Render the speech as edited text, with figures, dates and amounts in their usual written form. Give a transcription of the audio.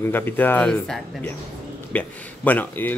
En Capital. Exactamente. Bien, bien. Bueno,